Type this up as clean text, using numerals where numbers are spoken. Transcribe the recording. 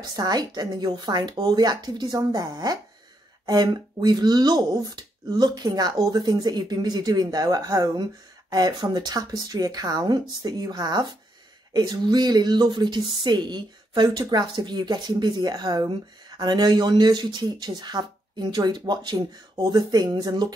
Website, and then you'll find all the activities on there. We've loved looking at all the things that you've been busy doing though at home from the Tapestri accounts that you have. It's really lovely to see photographs of you getting busy at home. And I know your nursery teachers have enjoyed watching all the things and looking.